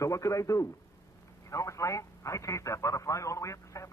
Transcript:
So what could I do? You know, Miss Lane, I chased that butterfly all the way up to San